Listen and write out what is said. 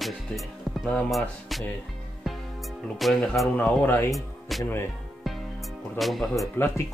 Nada más lo pueden dejar una hora ahí. Déjenme cortar un pedazo de plástico.